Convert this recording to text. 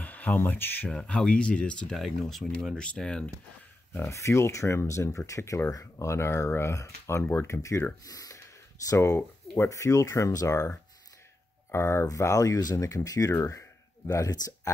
How easy it is to diagnose when you understand fuel trims in particular on our onboard computer. So what fuel trims are, are values in the computer that it's